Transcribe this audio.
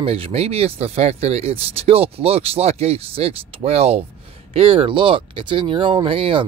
Maybe it's the fact that it still looks like a 612. Here, look, it's in your own hand.